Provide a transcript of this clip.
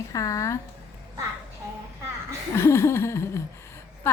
คะ ปากแพ้ค่ะ